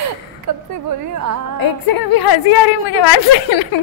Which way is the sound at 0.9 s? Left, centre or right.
Right.